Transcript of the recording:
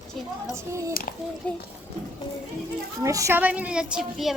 আমরা সবাই মিলে যাচ্ছি বিয়ে।